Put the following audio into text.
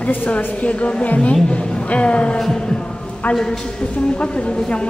Adesso spiego bene. Allora ci spostiamo qua così vediamo.